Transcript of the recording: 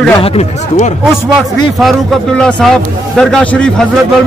गए। उस वक्त भी फारूक अब्दुल्ला साहब दरगाह शरीफ हजरत।